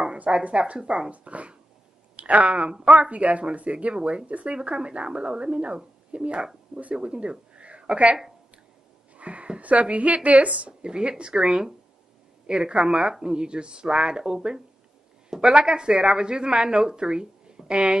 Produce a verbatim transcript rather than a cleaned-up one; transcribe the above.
I just have two phones. Um, or if you guys want to see a giveaway, just leave a comment down below. Let me know. Hit me up. We'll see what we can do. Okay? So if you hit this, if you hit the screen, it'll come up and you just slide open. But like I said, I was using my Note three, and